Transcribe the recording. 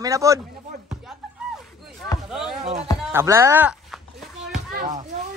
Kami na pod. Tabla.